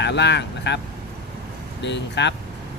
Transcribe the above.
ล่างนะครับ ดึงครับ